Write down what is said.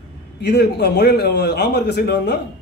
இது முயல் ஆமை இருக்க சைடில் வந்தால்.